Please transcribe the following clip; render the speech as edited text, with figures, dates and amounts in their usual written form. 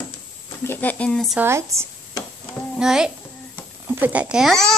Get that in the sides. No. Put that down.